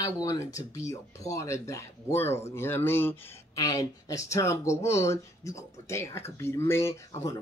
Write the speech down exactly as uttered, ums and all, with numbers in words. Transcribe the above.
I wanted to be a part of that world, you know what I mean? And as time go on, you go, but damn, I could be the man. I wanna